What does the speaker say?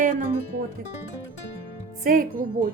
Зеленому котику. Цей клубочок.